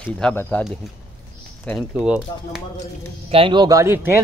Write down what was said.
सीधा बता दें, कहीं कि वो गाड़ी तेल।